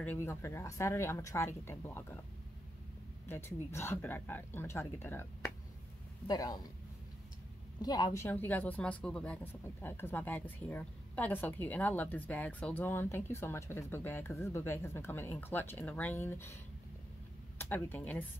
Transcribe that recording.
We gonna figure out. Saturday, I'm gonna try to get that vlog up. That 2-week vlog that I got. I'm gonna try to get that up. But yeah, I'll be sharing with you guys what's in my school book bag and stuff like that, because my bag is here. Bag is so cute, and I love this bag. So Dawn, thank you so much for this book bag, because this book bag has been coming in clutch in the rain, everything, and it's